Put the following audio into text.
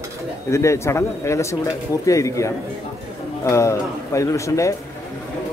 ഇതിന്റെ ചടങ്ങ് ഏകദേശം ഇവിടെ പൂർത്തിയായിരിക്കുകയാണ്. പൈതൃവിഷന്റെ.